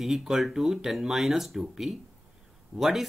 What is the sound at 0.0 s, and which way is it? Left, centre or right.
Speech, centre.